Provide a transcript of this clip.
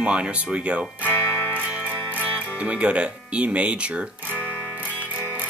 Minor, so we go. Then we go to E major.